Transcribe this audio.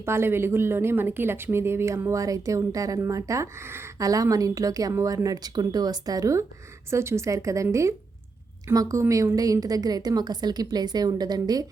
దీపాల వెలుగుల్లోనే మనకి లక్ష్మీదేవి అమ్మవారు అయితే ఉంటారనమాట. అలా మన ఇంట్లోకి అమ్మవారు నడుచుకుంటూ వస్తారు. సో చూశారు కదండి, మాకు మేము ఉండే ఇంటి దగ్గర అయితే మాకు అసలుకి ప్లేసే ఉండదండి.